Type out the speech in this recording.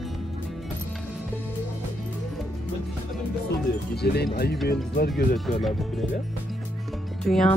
Nasıl oluyor? Geceleyin ayı ve yıldızlar gözetiyorlar bu kulede. Dünyanın